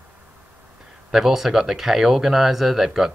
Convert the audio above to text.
They've also got the KOrganizer, they've got